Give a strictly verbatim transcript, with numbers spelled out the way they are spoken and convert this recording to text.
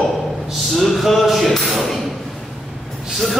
十科选择比，十科。